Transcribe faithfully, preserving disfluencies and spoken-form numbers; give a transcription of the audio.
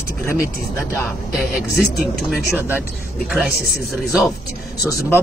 Remedies that are uh, existing to make sure that the crisis is resolved. So Zimbabwe.